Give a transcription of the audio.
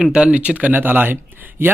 Quintal निश्चित करण्यात आला आहे. या.